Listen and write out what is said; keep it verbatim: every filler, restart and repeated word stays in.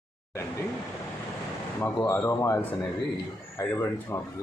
అండి, మాకు aroma oils అనేవి హైదరాబాద్ నుంచి మాకు.